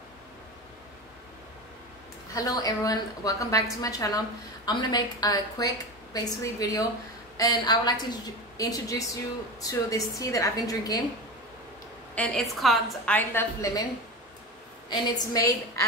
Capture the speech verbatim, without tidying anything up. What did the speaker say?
Hello everyone, welcome back to my channel. I'm gonna make a quick basically video, and I would like to introduce you to this tea that I've been drinking, and it's called I Love Lemon, and it's made